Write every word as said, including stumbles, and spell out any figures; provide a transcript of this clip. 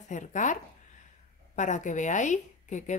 Acercar para que veáis que queda.